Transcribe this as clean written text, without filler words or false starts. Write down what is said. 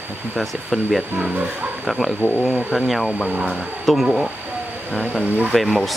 Chúng ta sẽ phân biệt các loại gỗ khác nhau bằng tôm gỗ. Đấy, còn như về màu.